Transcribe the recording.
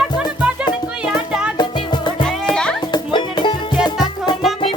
তখন বাজান কইয়া ডাক দিব রে। মনের সুখে তখন আমি।